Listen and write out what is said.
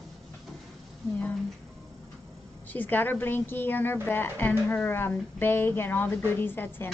Yeah. She's got her blankie and her bag and all the goodies that's in.